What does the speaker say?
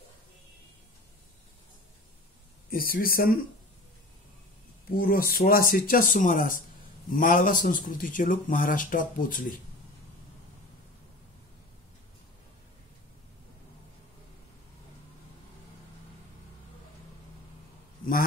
इसवी सन पूर्व 1600च्या सुमारास माळवा संस्कृतीचे लोक महाराष्ट्रात पोचले.